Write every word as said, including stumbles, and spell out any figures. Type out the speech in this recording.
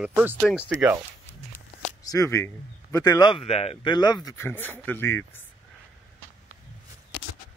The first things to go. Suvi. But they love that. They love the prints of the leaves.